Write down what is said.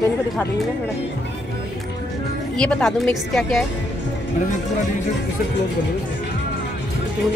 मैं इनको दिखा दूँगी ना थोड़ा। ये बता दूँ मिक्स क्या क्या है। मैडम ये पूरा इसे क्लोज कर दो।